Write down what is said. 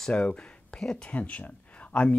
So pay attention. I'm